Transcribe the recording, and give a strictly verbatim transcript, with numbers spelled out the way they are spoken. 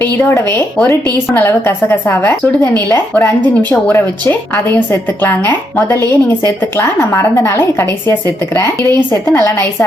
இப்ப இதோடவே ஒரு டீஸ்பூன் அளவு கசகசாவை சுடுதண்ணில ஒரு அஞ்சு நிமிஷம் ஊற வச்சு அதையும் சேர்த்துக்கலாங்க. முதல்லயே நீங்க சேர்த்துக்கலாம், நான் மறந்தனால கடைசியா சேர்த்துக்கிறேன். இதையும் சேர்த்து நல்லா நைஸா.